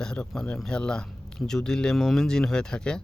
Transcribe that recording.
রহমান রহিম। হে আল্লাহ, যদি লে মুমিন জিন হয়ে থাকে।